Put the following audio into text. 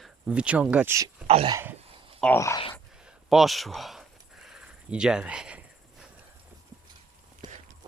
Wyciągać, ale o, poszło. Idziemy.